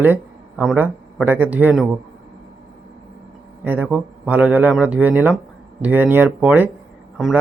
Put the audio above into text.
আমরা ওটাকে ধুয়ে নেব। এই দেখো, ভালো জলে আমরা ধুয়ে নিলাম। ধুয়ে নেওয়ার পরে আমরা।